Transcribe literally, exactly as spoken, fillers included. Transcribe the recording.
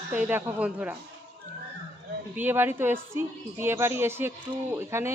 তো এই দেখো বন্ধুরা, বিয়ে বাড়ি তো এসছি, বিয়ে বাড়ি এসে একটু এখানে।